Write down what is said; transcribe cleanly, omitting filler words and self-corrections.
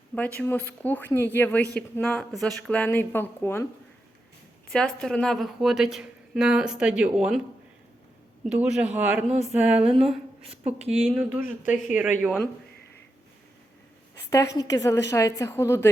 Бачимо, з кухні є вихід на зашклений балкон. Ця сторона виходить на стадіон. Дуже гарно, зелено, спокійно, дуже тихий район. З техніки залишається холодильник.